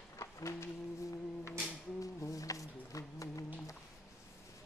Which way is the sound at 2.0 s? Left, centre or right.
Left.